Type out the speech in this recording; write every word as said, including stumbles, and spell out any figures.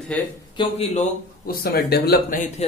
थे, क्योंकि लोग उस समय डेवलप नहीं थे।